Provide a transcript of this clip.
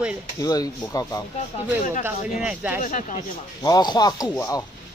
因为无够高。因为无够，你哪会知？我看久啊哦。